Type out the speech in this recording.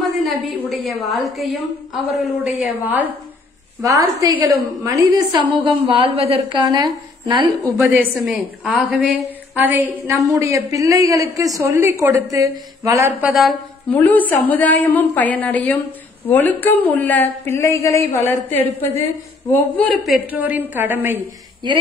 நபி உடைய வாழ்க்கையும் அவர்களுடைய வார்த்தைகளும் மனித சமூகம் வாழ்வதற்கான நல் உபதேசமே. ஆகவே அதை நம்முடைய பிள்ளைகளுக்கு சொல்லிக் கொடுத்து வளர்ப்பதால் முழு சமுதாயமும் பயனடையும். ஒழுக்கம் உள்ள பிள்ளைகளை வளர்த்து எடுப்பது ஒவ்வொரு பெற்றோரின் கடமை.